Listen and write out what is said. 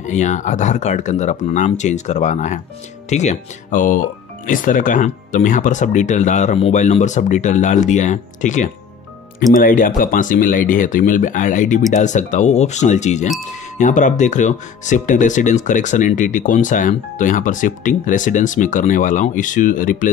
या आधार कार्ड के अंदर अपना नाम चेंज करवाना है, ठीक है, और इस तरह का है। तो मैं यहाँ पर सब डिटेल डाल रहा हूँ, मोबाइल नंबर सब डिटेल डाल दिया है, ठीक है। ईमेल आईडी आपका पास ईमेल आईडी है तो ईमेल आईडी भी डाल सकता हूँ, ऑप्शनल चीज़ है। यहाँ पर आप देख रहे हो shifting residence correction entity कौन सा है, तो यहाँ पर शिफ्टिंग रेसिडेंस में करने वाला हूँ। Issue replace.